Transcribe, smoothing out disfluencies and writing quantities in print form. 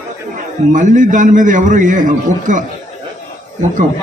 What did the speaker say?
మళ్ళీ దాని మీద ఎవరు ఒక్క.